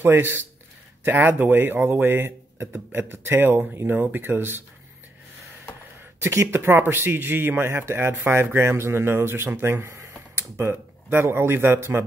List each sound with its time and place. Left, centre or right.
0.0 s speech: right
6.2 s speech: right
9.8 s speech: right